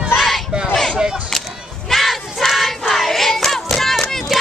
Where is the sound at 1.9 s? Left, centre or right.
Centre.